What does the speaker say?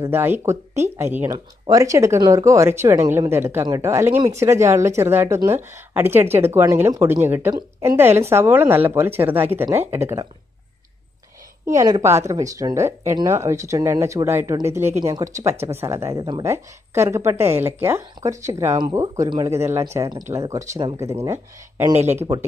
ചെറുതായി കൊത്തി അരിയണം. ഉരച്ചെടുക്കുന്നവർക്ക് ഉരച്ച് വേണമെങ്കിലും ഇതെടുക്കാം കേട്ടോ. അല്ലെങ്കിൽ മിക്സിയുടെ ജാറിൽ ചെറുതായിട്ടൊന്ന് അടിച്ചടിച്ചെടുക്കുവാണെങ്കിലും പൊടിഞ്ഞ് കിട്ടും. എന്തായാലും സവോള നല്ലപോലെ ചെറുതാക്കി തന്നെ എടുക്കണം. ഞാനൊരു പാത്രം വെച്ചിട്ടുണ്ട്, എണ്ണ ഒഴിച്ചിട്ടുണ്ട്. എണ്ണ ചൂടായിട്ടുണ്ട്. ഇതിലേക്ക് ഞാൻ കുറച്ച് പച്ചമസാല, അതായത് നമ്മുടെ കറുകപ്പട്ട, ഏലക്ക, കുറച്ച് ഗ്രാമ്പു, കുരുമുളക് ഇതെല്ലാം ചേർന്നിട്ടുള്ളത് കുറച്ച് നമുക്കിതിങ്ങനെ എണ്ണയിലേക്ക് പൊട്ടി.